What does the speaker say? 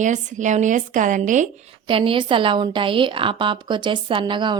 Years, 11 years కాదండి, 10 years అలా ఉంటాయి. ఆ పాపకు వచ్చేసి సన్నగా.